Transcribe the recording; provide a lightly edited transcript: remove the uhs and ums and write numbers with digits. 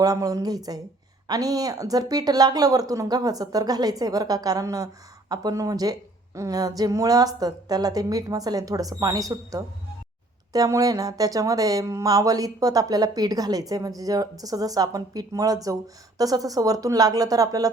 गोळा मळून घ्यायचा आहे. आणि जर पीठ लागलं वरतून गव्हाचं तर घालायचं आहे बरं का, कारण आपण म्हणजे जे मुळं असतं त्याला ते मीठ मसाल्याने थोडंसं पाणी सुटतं, त्यामुळे ना त्याच्यामध्ये मावल इतपत आपल्याला पीठ घालायचं आहे. म्हणजे जसं जसं आपण पीठ मळत जाऊ तसं तसं वरतून लागलं तर आपल्याला.